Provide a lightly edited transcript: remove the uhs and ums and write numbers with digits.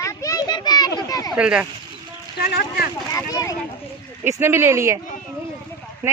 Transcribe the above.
चल जा। इसने भी ले लिया।